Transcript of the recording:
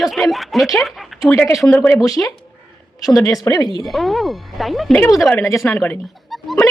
Spray মেখে চুলটাকে সুন্দর করে বসিয়ে সুন্দর ড্রেস পরে বেরিয়ে যায়। দেখে বুঝতে পারবে না যে স্নান করেনি। মানে।